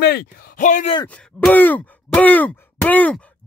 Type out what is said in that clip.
Me. 100. Boom, boom, boom.